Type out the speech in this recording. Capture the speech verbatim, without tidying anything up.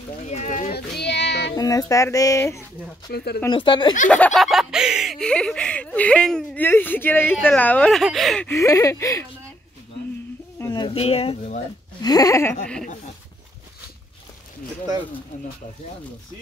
Buenos días. Buenas tardes. Buenas tardes. Buenas tardes. Yo ni siquiera he visto la hora. Buenos días. ¿Qué tal? Andan paseando.